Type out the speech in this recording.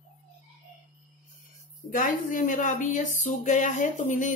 guys ये मेरा अभी ये सूख गया है, तो मैंने